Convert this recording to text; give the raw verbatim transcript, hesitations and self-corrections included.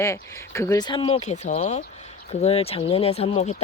그걸 삽목해서 그걸 작년에 삽목했다.